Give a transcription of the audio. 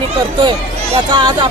करतोय त्याचा आज.